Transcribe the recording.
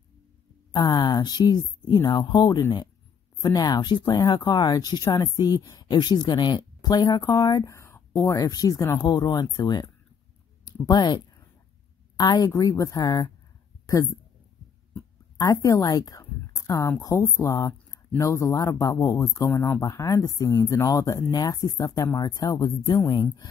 she's, you know, holding it for now. She's playing her card. She's trying to see if she's going to play her card or if she's going to hold on to it. But I agree with her because I feel like Coleslaw knows a lot about what was going on behind the scenes and all the nasty stuff that Martell was doing.